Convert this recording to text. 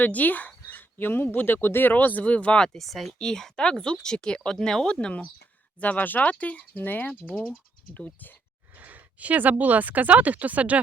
Тоді йому буде куди розвиватися. І так зубчики одне одному заважати не будуть. Ще забула сказати, хто саджає.